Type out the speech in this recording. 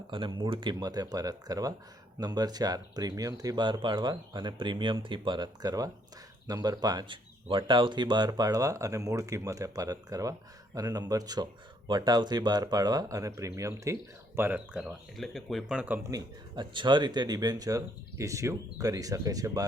અને મૂળ કિંમતે પરત કરવા. નંબર 4, પ્રીમિયમથી બહાર પાડવા અને પ્રીમિયમથી પરત કરવા. નંબર 5, વટાવથી બહાર પાડવા અને મૂળ કિંમતે પરત કરવા. અને નંબર 6, વટાવથી બહાર પાડવા અને પ્રીમિયમથી પરત કરવા. એટલે કે કોઈપણ કંપની આ છ રીતે ડિબેન્ચર ઇસ્યુ કરી શકે છે. બહાર.